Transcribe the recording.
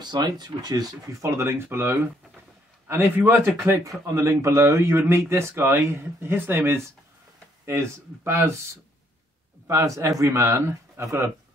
Website, which is, if you follow the links below. And if you were to click on the link below, you would meet this guy. His name is Baz Everyman. I've got a